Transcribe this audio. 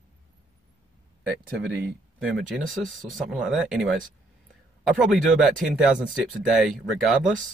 Activity thermogenesis or something like that. Anyways, I probably do about 10,000 steps a day regardless.